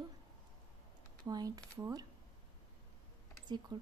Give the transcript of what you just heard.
0.4 is equal.